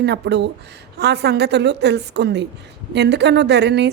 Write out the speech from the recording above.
ఆ సంగతులు తెలుసుకుంది. ఎందుకనో ధరణి.